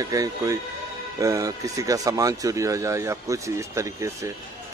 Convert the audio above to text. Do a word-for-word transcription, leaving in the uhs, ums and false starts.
कहीं कोई आ, किसी का सामान चोरी हो जाए या कुछ इस तरीके से।